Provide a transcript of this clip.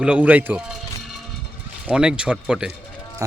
এগুলো উড়াইতো অনেক ঝটপটে।